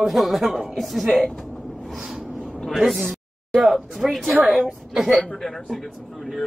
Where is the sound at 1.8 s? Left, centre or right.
Centre.